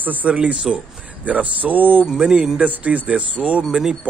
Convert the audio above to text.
Necessarily so. There are so many industries, there are so many.